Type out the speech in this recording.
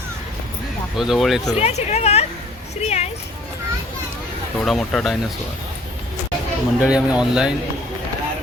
हो, जवळ येतो. एवढा मोठा डायनासोर. मंडळी, आम्ही ऑनलाईन.